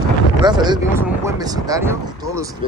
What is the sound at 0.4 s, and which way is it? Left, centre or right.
Speech, centre.